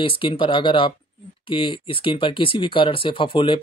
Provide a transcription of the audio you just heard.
Skin पर अगर आपकी स्किन पर किसी भी कारण से फफोले।